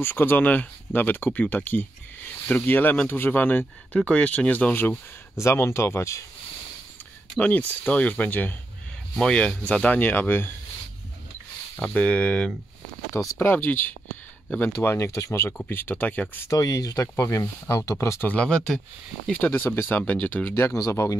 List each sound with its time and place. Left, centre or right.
0.0 s speech: left
5.4 s speech: left
7.3 s speech: left
9.3 s speech: centre
9.8 s speech: left
11.7 s speech: left
13.1 s speech: left
13.4 s speech: left
15.0 s speech: left
15.5 s speech: left
16.4 s speech: left
17.2 s speech: left
19.3 s speech: left
20.7 s speech: left